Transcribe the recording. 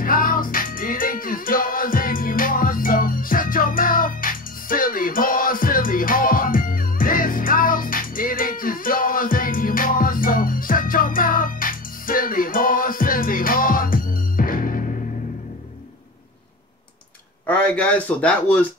House, it ain't just yours anymore, so shut your mouth, silly whore, silly whore. This house, it ain't just yours anymore, so shut your mouth, silly whore, silly whore. Alright guys, so that was